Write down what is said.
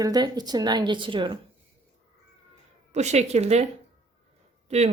İçinden geçiriyorum. Bu şekilde düğüm.